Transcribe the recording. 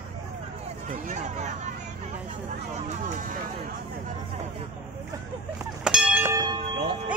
一样的，应该是走迷路在这里吃的越多。有。